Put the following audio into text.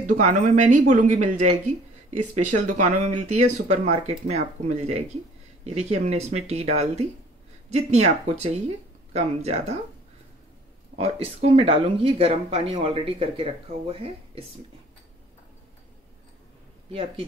दुकानों में मैं नहीं बोलूँगी मिल जाएगी, ये स्पेशल दुकानों में मिलती है, सुपरमार्केट में आपको मिल जाएगी। ये देखिए हमने इसमें टी डाल दी, जितनी आपको चाहिए, कम ज़्यादा। और इसको मैं डालूंगी, गर्म पानी ऑलरेडी करके रखा हुआ है इसमें। ये आपकी।